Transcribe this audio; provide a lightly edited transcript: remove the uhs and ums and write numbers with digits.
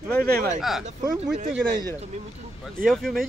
Vai ver, Mike. Foi muito grande, né? E eu filmei.